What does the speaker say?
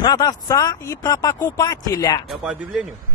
Продавца и про покупателя. Я по объявлению.